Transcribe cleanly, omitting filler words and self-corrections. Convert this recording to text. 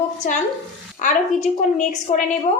চাল। আরও কিছুক্ষণ মিক্স করে নেব।